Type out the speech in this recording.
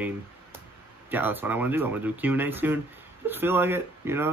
Yeah, that's what I want to do. I want to do Q&A soon. Just feel like it, you know.